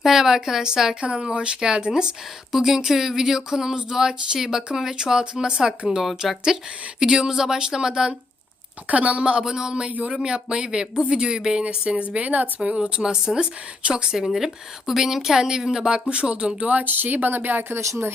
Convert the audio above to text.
Merhaba arkadaşlar, kanalıma hoş geldiniz. Bugünkü video konumuz doğa çiçeği bakımı ve çoğaltılması hakkında olacaktır. Videomuza başlamadan kanalıma abone olmayı, yorum yapmayı ve bu videoyu beğenirseniz beğeni atmayı unutmazsanız çok sevinirim. Bu benim kendi evimde bakmış olduğum doğa çiçeği bana bir arkadaşımdan